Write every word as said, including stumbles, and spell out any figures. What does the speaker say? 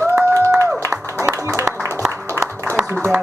Thank you. Thanks for